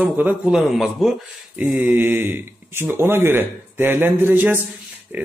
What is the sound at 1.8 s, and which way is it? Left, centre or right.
Speech, right.